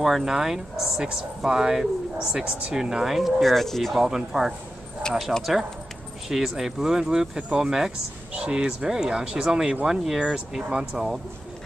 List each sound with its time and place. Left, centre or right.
0.0 s speech: centre
4.0 s speech: centre
5.1 s speech: centre
5.4 s speech: centre